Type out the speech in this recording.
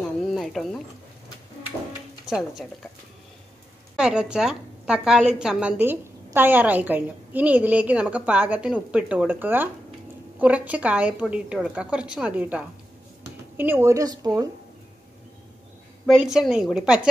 നന്നായിട്ടൊന്ന് ചതച്ചെടുക്കാം. അരച്ച തക്കാളി ചമ്മന്തി തയ്യാറായി കഴിഞ്ഞു. ഇനി ഇതിലേക്ക് നമുക്ക് പാകത്തിന് ഉപ്പിട്ട് കൊടുക്കുക. കുറച്ച് കായപ്പൊടി ഇട്ട് കൊടുക്കുക, കുറച്ച് മതി കേട്ടോ. ഇനി ഒരു സ്പൂൺ വെളിച്ചെണ്ണയും കൂടി, പച്ച